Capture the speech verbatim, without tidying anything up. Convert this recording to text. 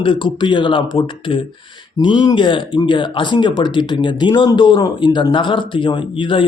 வந்து குப்பையெல்லாம் போட்டுட்டு நீங்கள் இங்கே அசிங்கப்படுத்திட்டுருங்க. தினந்தோறும் இந்த நகரத்தையும் இதை.